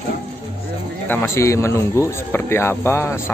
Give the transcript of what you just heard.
Kita masih menunggu seperti apa.